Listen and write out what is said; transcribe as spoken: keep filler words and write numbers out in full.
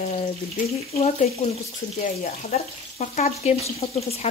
بالباهي، وهكا يكون الكسكس نتاعي حضر. ما قعد كان باش نحطه في صحن.